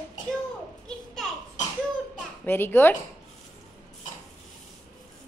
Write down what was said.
Very good.